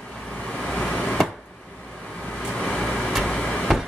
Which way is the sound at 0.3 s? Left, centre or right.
Centre.